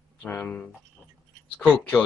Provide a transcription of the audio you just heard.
It's called Kyo.